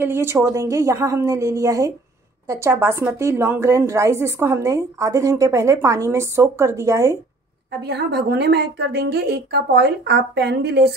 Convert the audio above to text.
के लिए छोड़ देंगे। यहाँ हमने ले लिया है कच्चा बासमती long grain rice, इसको हमने आधे घंटे पहले पानी में सोक कर दिया है। अब यहाँ भगोने में ऐड कर देंगे 1 कप ऑयल। आप पैन भी ले।